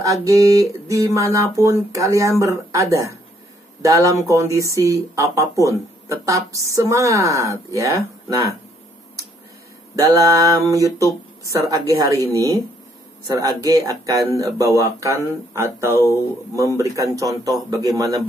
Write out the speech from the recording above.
AG dimanapun kalian berada, dalam kondisi apapun, tetap semangat ya. Nah, dalam YouTube Sir AG hari ini, Sir AG akan bawakan atau memberikan contoh bagaimana.